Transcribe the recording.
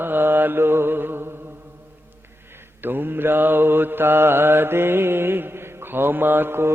তোমরাও তাদের ক্ষমা।